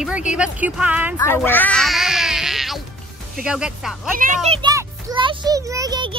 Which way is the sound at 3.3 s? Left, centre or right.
Centre.